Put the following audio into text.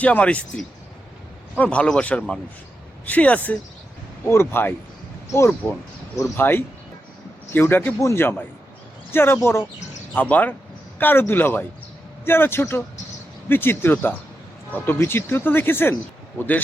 আমার স্ত্রী, আমার ভালোবাসার মানুষ, সে আছে, ওর ভাই, ওর বোন, ওর ভাই কেউ ডাকে বোন জামাই যারা বড়, আবার কারো দুলাভাই যারা ছোট। বিচিত্রতা, কত বিচিত্রতা দেখেছেন ওদের।